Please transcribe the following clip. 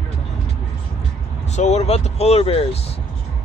So what about the polar bears?